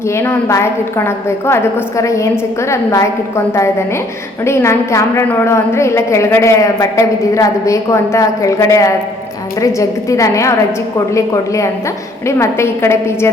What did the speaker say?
ಏನೋ ಒಂದು ಬಾಯಕ್ಕೆ ಇಟ್ಕೊಳಕ್, ಅದಕ್ಕೋಸ್ಕರ ಏನು ಸಿಕ್ಕಿದ್ರೆ ಅದನ್ನ ಬಾಯಕ್ಕೆ ಇಟ್ಕೊತಾ ಇದ್ದಾನೆ. ನೋಡಿ, ನಾನು ಕ್ಯಾಮ್ರಾ ನೋಡು ಅಂದರೆ ಇಲ್ಲ, ಕೆಳಗಡೆ ಬಟ್ಟೆ ಬಿದ್ದಿದ್ರೆ ಅದು ಬೇಕು ಅಂತ ಕೆಳಗಡೆ ಅಂದರೆ ಜಗ್ತಿದ್ದಾನೆ, ಅವ್ರ ಅಜ್ಜಿಗೆ ಕೊಡಲಿ ಕೊಡಲಿ ಅಂತ. ನೋಡಿ, ಮತ್ತೆ ಈ ಕಡೆ PJ.